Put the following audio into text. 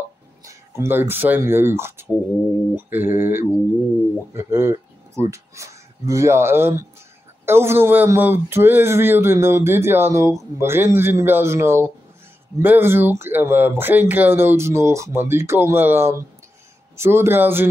Komt uit zijn jeugd. Oh, oh, he, oh, he, he. Goed. Dus ja, 11 november 2024, dit jaar nog, begin Sinterklaasjournaal. Bergzoek en we hebben geen kruidnoten nog, maar die komen eraan. Zodra.